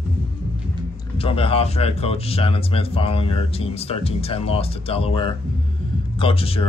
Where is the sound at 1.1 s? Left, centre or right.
Centre.